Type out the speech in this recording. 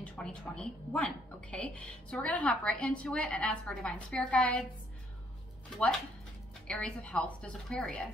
In 2021, okay? So we're gonna hop right into it and ask our divine spirit guides, what areas of health does Aquarius